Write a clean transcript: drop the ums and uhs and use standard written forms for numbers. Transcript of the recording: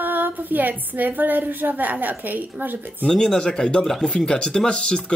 powiedzmy, wolę różowe, ale okej, może być. No nie narzekaj, dobra. Mufinka, czy ty masz wszystko